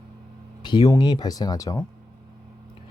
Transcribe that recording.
비용이 발생하죠.